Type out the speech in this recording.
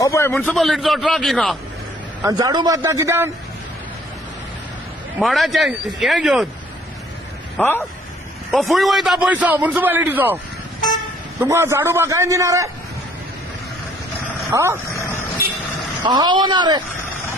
हो पळय मुन्सिपालिटीचो ट्रक हिंगा आनी झाडू मारता कित्यान माडाचे हें घेवन. हा, हो फूंय वयता पयसो मुन्सिपालिटीचो? तुमकां झाडू कांय दिना रे? हा, आहा ना रे.